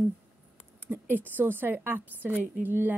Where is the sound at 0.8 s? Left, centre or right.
Right.